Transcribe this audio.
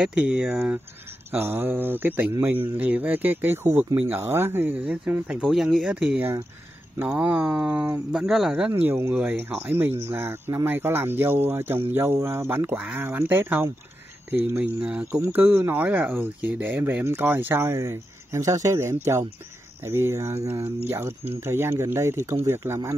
Thì ở cái tỉnh mình thì với cái khu vực mình ở, thành phố Gia Nghĩa thì nó vẫn rất nhiều người hỏi mình là năm nay có làm dâu, trồng dâu bán quả bán Tết không. Thì mình cũng cứ nói là ừ chỉ để em về em coi làm sao em sắp xếp để em trồng. Tại vì dạo thời gian gần đây thì công việc làm ăn.